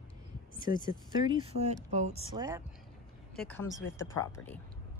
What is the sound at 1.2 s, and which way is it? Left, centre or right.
Speech, centre.